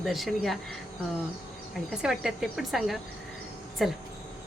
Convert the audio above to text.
दर्शन घ्या आणि कसे वाटतात ते पण सांगा. चला.